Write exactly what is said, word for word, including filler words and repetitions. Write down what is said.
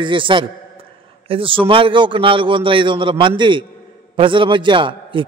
చేశారు. అయితే సుమారుగా ఒక నాలుగు వందల ఐదు వందల మంది ప్రజల మధ్య ఈ